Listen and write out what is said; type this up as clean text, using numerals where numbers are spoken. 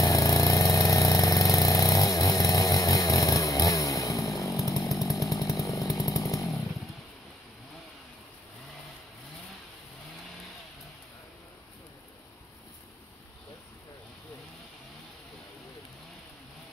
(no speech)